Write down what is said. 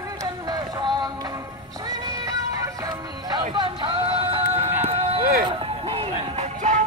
成了霜，是你让我想你想断肠。你的。